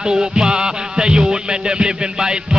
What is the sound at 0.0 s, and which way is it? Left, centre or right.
Music, right.